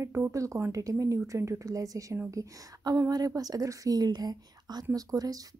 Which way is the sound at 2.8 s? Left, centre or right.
Right.